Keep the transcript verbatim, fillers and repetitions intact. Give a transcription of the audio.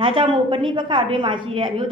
ဒါကြောင့်မို့ ပဋိပက္ခအတွင်းမှာရှိတဲ့ အမျိုး